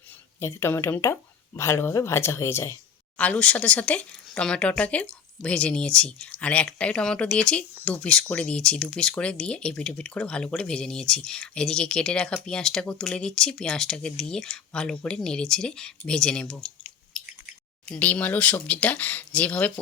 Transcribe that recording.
যাতে টমেটোটা ভালোভাবে ভাজা হয়ে যায়। আলুর সাথে সাথে টমেটোটাকে ভেজে নিয়েছি। আর একটাই টমেটো দিয়েছি, দু পিস করে দিয়েছি। দু পিস করে দিয়ে এপিট ওপিট করে ভালো করে ভেজে নিয়েছি। এদিকে কেটে রাখা পেঁয়াজটাকেও তুলে দিচ্ছি। পেঁয়াজটাকে দিয়ে ভালো করে নেড়ে চেড়ে ভেজে নেব। ডিম আলুর সবজিটা যেভাবে।